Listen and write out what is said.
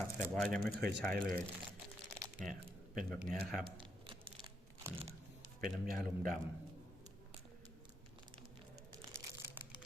แต่ว่ายังไม่เคยใช้เลย เนี่ยเป็นแบบนี้ครับ เป็นน้ำยารมดำ